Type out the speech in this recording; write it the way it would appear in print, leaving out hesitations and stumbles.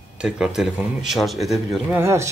Tekrar telefonumu şarj edebiliyorum. Yani her şey.